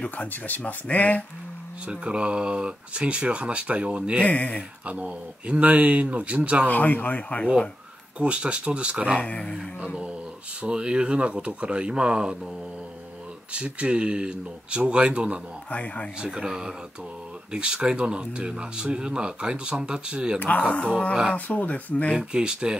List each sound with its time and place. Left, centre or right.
0.3 s speech: left
1.9 s speech: right
4.2 s speech: left
4.8 s speech: right
6.7 s speech: left
8.2 s speech: right
9.2 s speech: left
10.6 s speech: centre
13.5 s speech: right
15.7 s speech: left
16.2 s speech: centre
20.3 s speech: left
22.1 s speech: centre